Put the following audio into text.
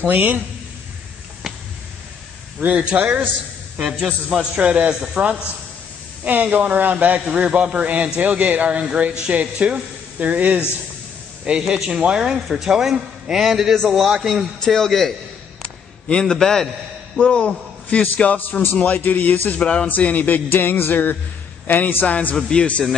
Clean. Rear tires have just as much tread as the fronts. And going around back, the rear bumper and tailgate are in great shape too. There is a hitch and wiring for towing, and it is a locking tailgate. In the bed, little few scuffs from some light duty usage, but I don't see any big dings or any signs of abuse in there.